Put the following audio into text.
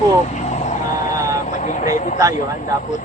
Po, maging ready tayo, handa po.